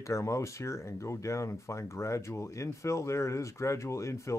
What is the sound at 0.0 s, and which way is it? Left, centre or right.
Speech, left.